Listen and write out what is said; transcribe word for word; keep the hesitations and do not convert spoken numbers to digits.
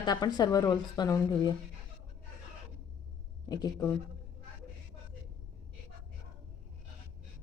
आता आपण सर्व रोल्स बनवून घेऊया एक एक करून.